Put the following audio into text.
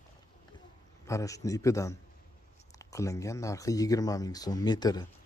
Parashyutni ipidan qilingan, narxi 20 ming so'm metri.